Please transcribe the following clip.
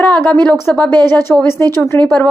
આગામી લોકસભા 2024ની ચૂંટણી પર્વ.